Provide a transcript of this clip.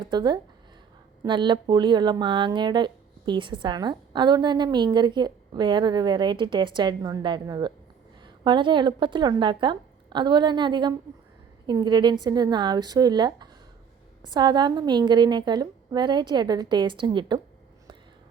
ചേർത്തത് നല്ല പുളിയുള്ള മാങ്ങയുടെ പീസസാണ്. അതുകൊണ്ട് തന്നെ മീൻകറിക്ക് വേറൊരു വെറൈറ്റി ടേസ്റ്റായിരുന്നു ഉണ്ടായിരുന്നത്. വളരെ എളുപ്പത്തിലുണ്ടാക്കാം. അതുപോലെ തന്നെ അധികം ഇൻഗ്രീഡിയൻസിന്റെ ഒന്നും ആവശ്യമില്ല. സാധാരണ മീൻകറീനേക്കാളും വെറൈറ്റി ആയിട്ടൊരു ടേസ്റ്റും കിട്ടും.